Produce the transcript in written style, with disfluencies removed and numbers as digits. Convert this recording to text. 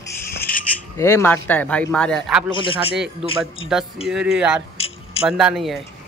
ये मारता है भाई, मार। आप लोगों को दिखाते 2 10। अरे यार बंदा नहीं है।